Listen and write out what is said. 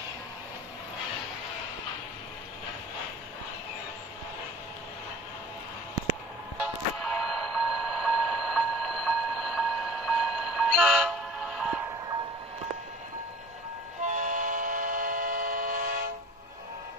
(no speech)